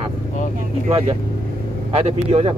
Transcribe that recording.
Oh, gitu. Itu aja. Ada videonya.